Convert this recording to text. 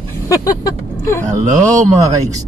Hello mga ka-XL.